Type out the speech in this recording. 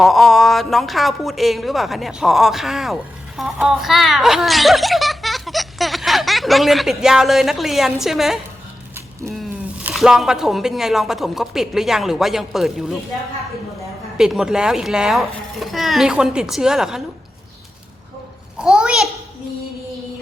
อน้องข้าวพูดเองหรือเปล่าคะเนี่ยผอข้าว พอข้าว โรงเรียนปิดยาวเลยนักเรียนใช่ไหมรองประถมเป็นไงรองประถมก็ปิดหรือยังหรือว่ายังเปิดอยู่ลูก แล้วค่ะปิดหมดแล้วค่ะ ปิดหมดแล้วอีกแล้ว มีคนติดเชื้อเหรอคะลูก โควิด มี